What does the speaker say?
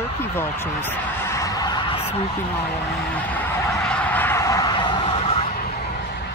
Turkey vultures swooping all around.